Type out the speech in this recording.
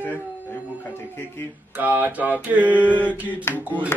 Karibu kate keki. Kata keki tukule.